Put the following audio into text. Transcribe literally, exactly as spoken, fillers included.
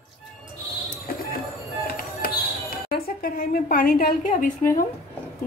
थोड़ा सा कढ़ाई में पानी डाल के अब इसमें हम।